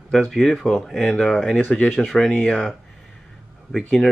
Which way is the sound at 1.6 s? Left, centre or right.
Centre.